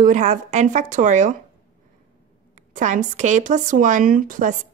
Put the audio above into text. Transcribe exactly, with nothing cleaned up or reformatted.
We would have n factorial times k plus one plus